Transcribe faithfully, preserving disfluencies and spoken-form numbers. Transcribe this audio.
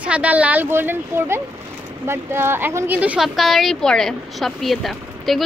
সাদা, লাল, গোল্ডেন পরবেন, বাট এখন কিন্তু সব কালারই পরে সব ইয়েটা। তো এগুলো।